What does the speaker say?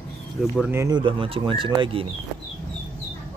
Borneo ini udah mancing-mancing lagi nih.